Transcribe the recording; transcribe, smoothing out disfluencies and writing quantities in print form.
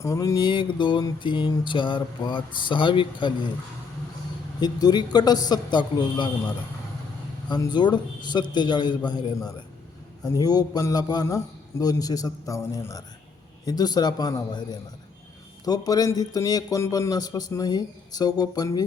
म्हणून 1, 2, 3, 4, 5, 6 वीक खाली आहे. ही दुरीकटच सत्ता क्लोज लागणार आहे आणि जोड 47 बाहेर येणार आहे आणि ही ओपनला पाना 257 येणार आहे. ही दुसरा पाना बाहेर येणार आहे. तोपर्यंत इथून 49पासून ही चौक ओपन बी.